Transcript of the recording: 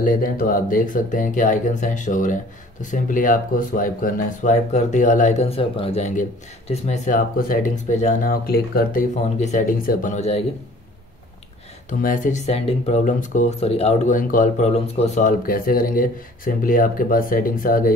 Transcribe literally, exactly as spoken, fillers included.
लेते हैं तो आप देख सकते हैं कि आइकन्स हैं शो हो रहे हैं। तो सिंपली आपको स्वाइप करना है, स्वाइप करते ही ऑल आइकन्स ओपन हो जाएंगे, जिसमें से आपको सेटिंग्स पे जाना और क्लिक करते ही फ़ोन की सेटिंग्स ओपन हो जाएगी। तो message sending problems को sorry outgoing call problems को सॉल्व कैसे करेंगे, सिंपली आपके पास सेटिंग्स आ गई।